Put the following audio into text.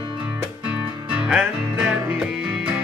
And Daddy.